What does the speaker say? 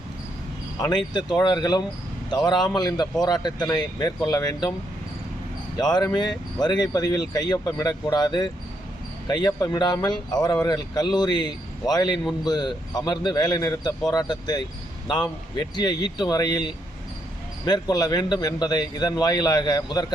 அனைத்து தோழர்களும் தவறாமல் இந்த போராட்டத்தினை மேற்கொள்ள வேண்டும். யாருமே வருகை பதிவில் கையொப்பமிடக்கூடாது. கையொப்பமிடாமல் அவரவர்கள் கல்லூரி வாயிலின் முன்பு அமர்ந்து வேலைநிறுத்த போராட்டத்தை நாம் வெற்றியை ஈட்டும் வரையில் மேற்கொள்ள வேண்டும் என்பதை இதன் வாயிலாக முதற்க.